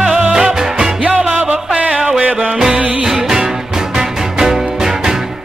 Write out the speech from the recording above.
Up your love affair with me.